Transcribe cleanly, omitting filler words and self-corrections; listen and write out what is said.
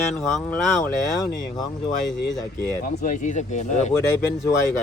นของลาวแล้วนี่ของส่วยศรีสะเกษ ของส่วยศรีสะเกษเลย เออ ผู้ใดเป็นส่วยก็